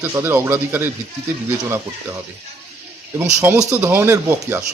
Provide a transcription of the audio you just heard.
তাদের অগ্রাধিকারের ভিত্তিতে বিবেচনা করতে হবে এবং সমস্ত ধরনের বকেয়া।